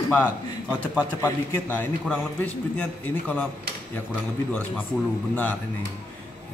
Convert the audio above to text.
Cepat. Kalau cepat-cepat dikit, nah ini kurang lebih speednya ini kalau ya kurang lebih 250 benar ini.